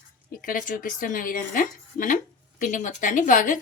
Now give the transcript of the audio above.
ఇక్కడ చూపిస్తున్న విధంగా మనం పిండి మొత్తాన్ని బాగా